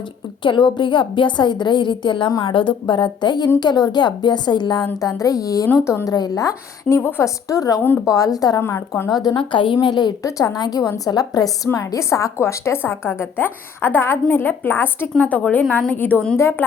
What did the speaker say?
ಕೆಲವೊಬ್ಬರಿಗೆ ಅಭ್ಯಾಸ ಇದ್ದರೆ ಈ ರೀತಿ ಎಲ್ಲ ಮಾಡೋದಕ್ಕೆ ಬರುತ್ತೆ. ಇನ್ನು ಕೆಲವ್ರಿಗೆ ಅಭ್ಯಾಸ ಇಲ್ಲ ಅಂತಂದರೆ ಏನೂ ತೊಂದರೆ ಇಲ್ಲ. ನೀವು first round ball ಥರ ಮಾಡಿಕೊಂಡು ಅದನ್ನು ಕೈ ಮೇಲೆ ಇಟ್ಟು ಚೆನ್ನಾಗಿ ಒಂದು ಸಲ ಪ್ರೆಸ್ ಮಾಡಿ ಸಾಕು, ಅಷ್ಟೇ ಸಾಕಾಗತ್ತೆ. ಅದಾದಮೇಲೆ ಪ್ಲಾಸ್ಟಿಕ್ನ ತೊಗೊಳ್ಳಿ. ನಾನು ಇದೊಂದೇ.